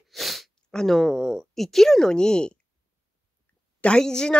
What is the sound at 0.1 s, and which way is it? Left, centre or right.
Sniff, centre.